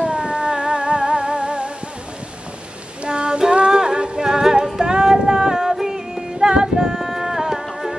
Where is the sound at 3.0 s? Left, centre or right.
Right.